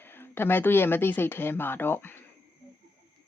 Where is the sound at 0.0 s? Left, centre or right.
Left.